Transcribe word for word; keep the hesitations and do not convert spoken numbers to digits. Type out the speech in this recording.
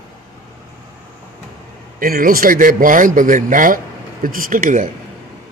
And it looks like they're blind, but they're not. But just look at that.